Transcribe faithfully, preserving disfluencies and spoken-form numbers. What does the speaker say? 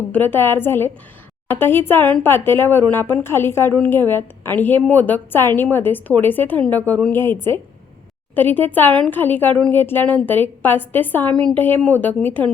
शुभ्र तयार झालेत. आता ही चाळण पातेल्यावरून आपण खाली काढून घेऊयात आणि हे मोदक चाळणीमध्येच थोडेसे थंड करून घ्यायचे. तर इथे चाळण खाली काढून घेतल्यानंतर एक पाच ते सहा मिनटं हे मोदक मी थंड.